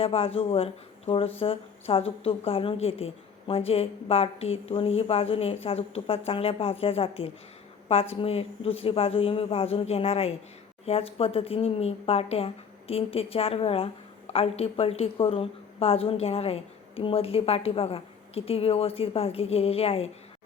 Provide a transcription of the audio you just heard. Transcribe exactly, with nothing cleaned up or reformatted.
बाजूवर थोडंसं साजूक तूप घालून घेते, म्हणजे बाटी दोन्ही बाजूने साजूक तुपात चांगल्या भाजल्या जातील. पाच मिनिट दुसरी बाजूही मी भाजून घेणार आहे. ह्याच पद्धतीने मी बाट्या तीन ते चार वेळा आलटी पलटी करून भाजून घेणार आहे. ती मधली बाटी बघा किती व्यवस्थित भाजली गेलेली आहे.